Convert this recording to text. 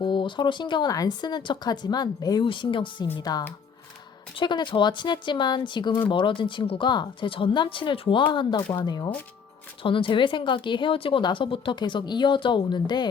서로 신경은 안 쓰는 척하지만 매우 신경 쓰입니다. 최근에 저와 친했지만 지금은 멀어진 친구가 제 전남친을 좋아한다고 하네요. 저는 재회 생각이 헤어지고 나서부터 계속 이어져 오는데.